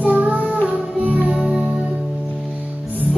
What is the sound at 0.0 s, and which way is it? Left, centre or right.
Music, right.